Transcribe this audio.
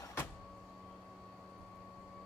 (no speech)